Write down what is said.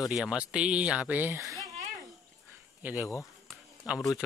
हो रही है मस्ती यहाँ पे। ये देखो अमरूद।